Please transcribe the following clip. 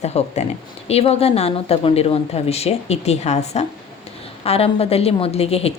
ಹೋಗ್ತೇನೆ. ಇವಾಗ ನಾನು ತಗೊಂಡಿರುವಂಥ ವಿಷಯ ಇತಿಹಾಸ. ಆರಂಭದಲ್ಲಿ ಮೊದಲಿಗೆ ಹೆಚ್ಚು.